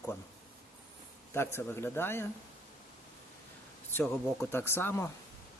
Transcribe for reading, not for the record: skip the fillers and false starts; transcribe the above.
Так це виглядає. З цього боку так само.